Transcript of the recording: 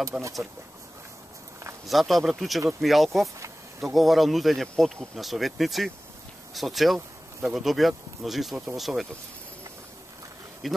На црква. Затоа братучедот Мијалков договарал нудење поткуп на советници со цел да го добијат мнозинството во советот.